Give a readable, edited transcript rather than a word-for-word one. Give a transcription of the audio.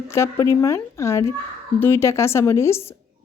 Cup পরিমাণ আর 2টা কাঁচামরিচ।